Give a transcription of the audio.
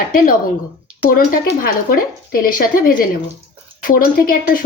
4টে লবঙ্গ। ফোড়নটাকে ভালো করে তেলের সাথে ভেজে নেব। ফোড়ন থেকে একটা